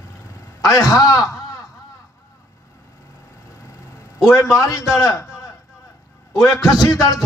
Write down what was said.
۽ ها، اهي ماريندڙ، اهي کسيندڙ.